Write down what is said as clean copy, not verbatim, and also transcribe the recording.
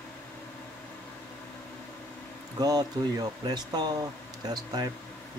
Go to your Play Store, just type